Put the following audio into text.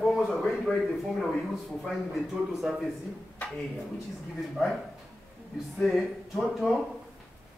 Foremost, we are going to write the formula we use for finding the total surface area, which is given by, you say total.